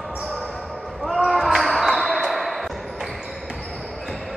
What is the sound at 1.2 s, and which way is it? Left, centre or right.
Basketball bounce, centre.